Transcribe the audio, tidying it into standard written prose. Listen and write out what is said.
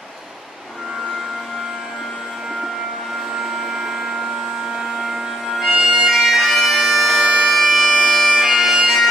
(no speech)